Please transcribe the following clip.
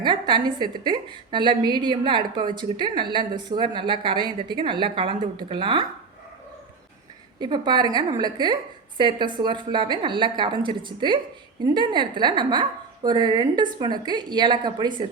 தண்ணி சேர்த்துட்டு நல்லா மீடியமில் அடுப்பை வச்சுக்கிட்டு நல்லா இந்த சுகர் நல்லா கரையும் தட்டிக்கு நல்லா கலந்து விட்டுக்கலாம். இப்போ பாருங்கள், நம்மளுக்கு சேர்த்த சுகர் ஃபுல்லாகவே நல்லா கரைஞ்சிருச்சுது. இந்த நேரத்தில் நம்ம ஒரு 2 ஸ்பூனுக்கு ஏலக்காய் பொடி.